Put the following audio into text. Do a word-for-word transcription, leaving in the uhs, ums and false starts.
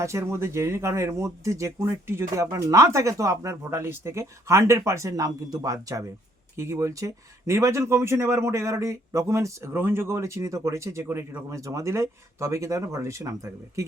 আছে এর মধ্যে জেনে নিন, কারণ এর মধ্যে যে কোনো একটি যদি আপনার না থাকে তো আপনার ভোটার লিস্ট থেকে হান্ড্রেড পার্সেন্ট নাম কিন্তু বাদ যাবে। কী কী বলছে নির্বাচন কমিশন? এবার মোট এগারোটি ডকুমেন্টস গ্রহণযোগ্য বলে চিহ্নিত করেছে। যে কোনো একটি ডকুমেন্টস জমা দিলে তবে কিন্তু আপনার ভোটার লিস্টে নাম থাকবে। কী?